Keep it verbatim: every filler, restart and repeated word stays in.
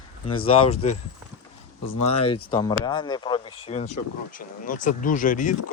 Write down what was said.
Не завжди знають там реальний пробіг, чи він що кручений. Ну, це дуже рідко.